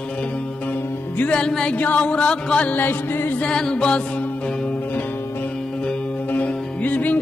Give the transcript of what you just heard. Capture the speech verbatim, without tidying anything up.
Güvenme gavura kalleş düzen baz. Yüz bin.